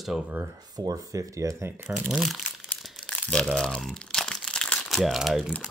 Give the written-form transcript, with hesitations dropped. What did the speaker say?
Over 450, I think, currently. But yeah, I